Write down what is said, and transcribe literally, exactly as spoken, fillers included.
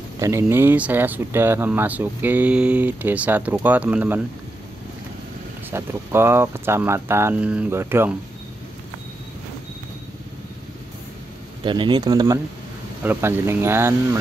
Dan ini saya sudah memasuki Desa Truko teman-teman. Desa Truko, Kecamatan Godong. Dan ini teman-teman, kalau panjenengan.